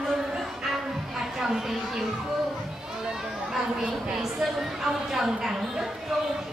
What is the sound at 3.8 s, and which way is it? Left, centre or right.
A woman's voice, centre.